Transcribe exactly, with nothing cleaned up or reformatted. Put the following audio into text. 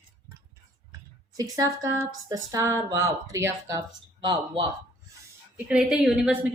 Six of Cups, the Star, wow, Three of Cups, wow wow. ఇక్కడైతే universe మీకు.